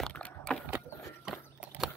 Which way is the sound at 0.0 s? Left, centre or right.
Centre.